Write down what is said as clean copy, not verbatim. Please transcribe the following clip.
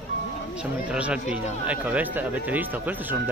Siamo in Transalpina. Ecco, avete visto? Queste sono